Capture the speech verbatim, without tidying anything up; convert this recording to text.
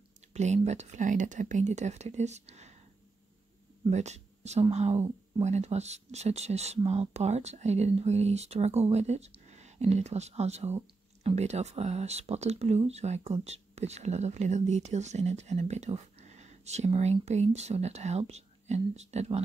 Plain butterfly that I painted after this. But somehow when it was such a small part, I didn't really struggle with it. And it was also a bit of a spotted blue, so I could put a lot of little details in it and a bit of shimmering paint, so that helps. And that one.